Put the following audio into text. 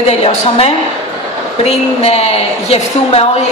Δεν τελειώσαμε. Πριν γευθούμε όλοι.